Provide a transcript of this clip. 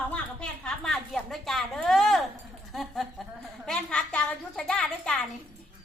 มากับแฟนคลับมาเยี่ยมด้วยจ้าเด้อ แฟนคลับจากอยุธยาด้วยจ้านี่